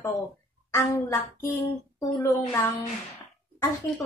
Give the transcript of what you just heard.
To, ang laking tulong.